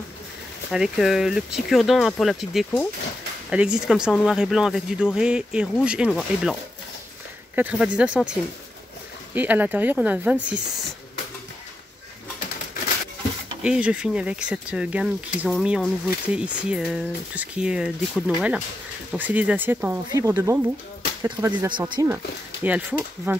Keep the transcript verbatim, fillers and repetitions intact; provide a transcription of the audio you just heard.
Avec euh, le petit cure-dent hein, pour la petite déco. Elle existe comme ça en noir et blanc avec du doré et rouge et noir et blanc. quatre-vingt-dix-neuf centimes. Et à l'intérieur, on a vingt-six. Et je finis avec cette gamme qu'ils ont mis en nouveauté ici, euh, tout ce qui est déco de Noël. Donc c'est des assiettes en fibre de bambou, quatre-vingt-dix-neuf centimes. Et elles font vingt.